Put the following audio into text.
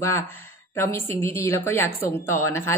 ว่าเรามีสิ่งดีๆเราก็อยากส่งต่อนะคะ